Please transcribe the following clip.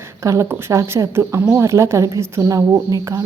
కళ్ళకు సాక్షాత్తు అమ్మవారిలా కనిపిస్తున్నావు. నీ కాళ్ళు.